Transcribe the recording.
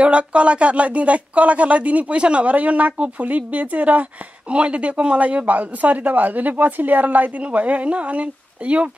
एउटा कलाकारलाई दिँदा कलाकारलाई दिने पैसा नभएर यो नाकको फुली बेचेर मैले दिएको, मलाई यो सरिता भाउजूले पछि ल्याएर लगाइदिनु भयो होइन। अनि यो।